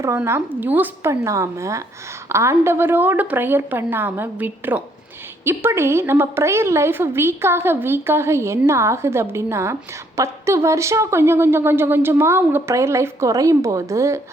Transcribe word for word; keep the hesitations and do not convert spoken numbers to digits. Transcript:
பண்ணுறோன்னா யூஸ் பண்ணாமல், ஆண்டவரோடு ப்ரேயர் பண்ணாமல் விட்டுறோம். இப்படி நம்ம ப்ரேயர் லைஃப் வீக்காக வீக்காக என்ன ஆகுது அப்படின்னா, பத்து வருஷம் கொஞ்சம் கொஞ்சம் கொஞ்சம் கொஞ்சமாக உங்கள் ப்ரேயர் லைஃப் குறையும் போது.